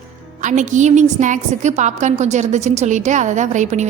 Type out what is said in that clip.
அன்னைக்கு ஈவினிங் ஸ்நாக்ஸுக்கு பாப்கார்ன் கொஞ்சம் இருந்துச்சுன்னு சொல்லிட்டு அதை தான் ஃப்ரை பண்ணி.